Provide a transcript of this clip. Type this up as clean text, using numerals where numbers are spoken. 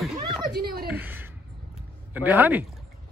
እንዴ ሃኒ።